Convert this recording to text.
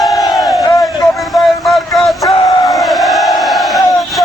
এই কবির ভাইয়ের মার্কা আছে।